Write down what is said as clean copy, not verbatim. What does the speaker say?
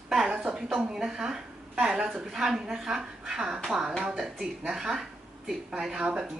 8เราจบที่ตรงนี้นะคะ8เราจบที่ท่านี้นะคะ ขาขวาเราจะจิกนะคะ จิกปลายเท้าแบบนี้